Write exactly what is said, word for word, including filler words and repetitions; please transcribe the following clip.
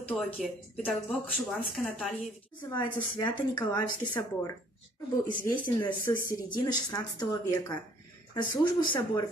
Токи, педагог Шубанская Наталья Евгеньевна. Называется Свято-Николаевский собор. Был известен с середины шестнадцатого века. На службу в собор.